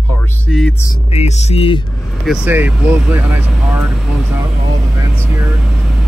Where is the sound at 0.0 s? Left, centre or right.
Centre.